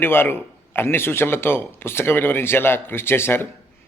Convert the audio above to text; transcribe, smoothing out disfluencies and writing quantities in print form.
వారు అన్ని సూచనలతో పుస్తకం వెలువరించేలా కృషి చేశారు.